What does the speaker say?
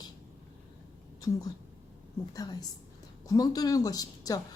둥근 목타가 있습니다. 구멍 뚫는 거 쉽죠?